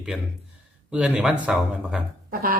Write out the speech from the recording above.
เป็นมื้อนี้วันเสาร์แม่นบ่ครับ กระดา